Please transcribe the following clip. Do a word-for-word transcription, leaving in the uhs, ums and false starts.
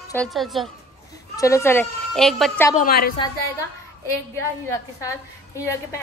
चल चल चल, चलो चले। एक बच्चा अब हमारे साथ जाएगा, एक गया हीरा के साथ। हीरा के।